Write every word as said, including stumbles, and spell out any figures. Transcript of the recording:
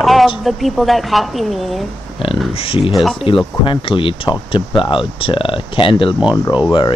All the people that copy me. And she has eloquently talked about uh, Kendall Monroe very.